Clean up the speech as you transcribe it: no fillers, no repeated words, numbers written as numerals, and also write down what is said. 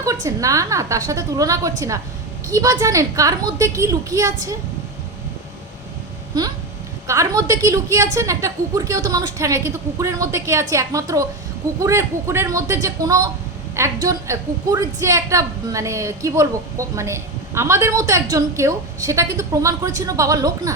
করছেন? না না, তার সাথে তুলনা করছি না। কি বা জানেন কার মধ্যে কি লুকিয়ে আছে? হুম, কার মধ্যে কি লুকিয়ে আছেন? একটা কুকুরকেও তো মানুষ ঠ্যাঙায়, কিন্তু কুকুরের মধ্যে কে আছে? একমাত্র কুকুরের মধ্যে যে কোনো একজন কুকুর যে একটা মানে কি বলবো, মানে আমাদের মতো একজন কেউ, সেটা কিন্তু প্রমাণ করেছিল বাবা লোকনাথ।